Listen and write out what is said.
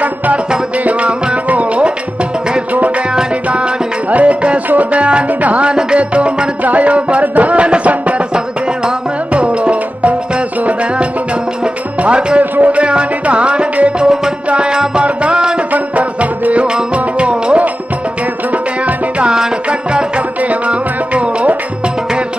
शंकर सब देवा में बोलो कैसो दया निदान। अरे कैसो दया निधान दे तो मन चायो वरदान, शंकर सब देवा में बोलो तू कैसो दया निधान। हर कैसो दया निधान दे तो मन चाया वरदान, शंकर सब देवा में बोलो कैसो दया निधान, शंकर सब देवा में बोलो। कैसो।